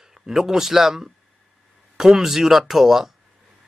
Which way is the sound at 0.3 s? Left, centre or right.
Centre.